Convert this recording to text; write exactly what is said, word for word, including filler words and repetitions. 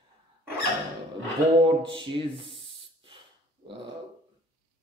uh, bored, she's uh,